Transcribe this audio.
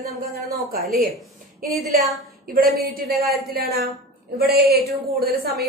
നമുക്ക് അങ്ങനെ നോക്കാം അല്ലേ. ഇനി ഇതിലാ ഇവിടെ മിനിറ്റിന്റെ കാര്യത്തിലാണ് ഇവിടെ ഏറ്റവും കൂടുതൽ സമയം.